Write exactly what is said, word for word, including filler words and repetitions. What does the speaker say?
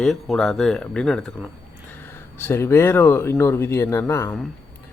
கூடாது அப்படின்னு எடுத்துக்கணும். சரி, வேறு இன்னொரு விதி என்னென்னா.